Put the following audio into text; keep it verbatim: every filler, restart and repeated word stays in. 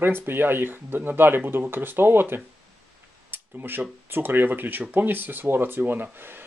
Принципі, я їх надалі буду використовувати, тому що цукор я виключив повністю з свого раціона.